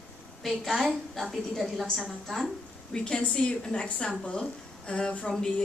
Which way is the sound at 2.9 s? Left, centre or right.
Centre.